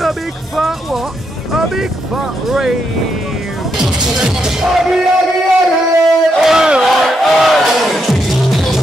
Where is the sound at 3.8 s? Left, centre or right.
Centre.